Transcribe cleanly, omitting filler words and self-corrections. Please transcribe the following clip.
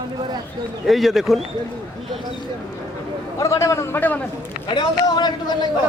এই যে দেখুন।